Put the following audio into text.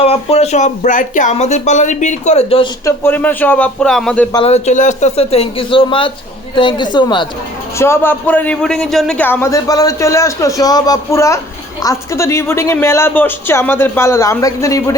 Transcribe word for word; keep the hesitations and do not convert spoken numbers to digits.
আপুরা সব ব্রাইডকে আমাদের পার্লারে ভিড় করে যথেষ্ট পরিমাণ সব আপুরা আমাদের পার্লারে চলে আসতেছে। Thank you so much, thank you so much. সব আপুরা রিবুটিং এর জন্য কি আমাদের পার্লারে চলে আসলো? সব আপুরা আজকে তো রিবুটিং এ মেলা বসছে আমাদের পার্লারে। আমরা কিন্তু রিবুটিং।